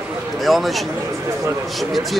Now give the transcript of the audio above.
И он очень щепетильный.